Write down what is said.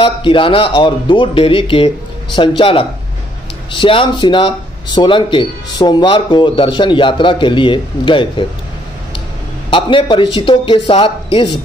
किराना और दूध डेयरी के संचालक श्याम सिन्हा सोलंके सोमवार को दर्शन यात्रा के लिए गए थे। अपने परिचितों के साथ इस।